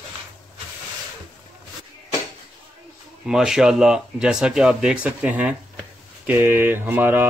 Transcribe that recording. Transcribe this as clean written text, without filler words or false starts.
माशाअल्लाह, जैसा कि आप देख सकते हैं कि हमारा।